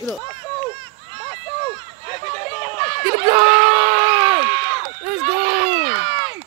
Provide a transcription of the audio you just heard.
Get the block! Let's go!